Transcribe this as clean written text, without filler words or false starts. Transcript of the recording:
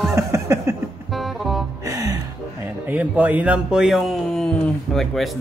Ayan, ayun po, yun lang po yung request.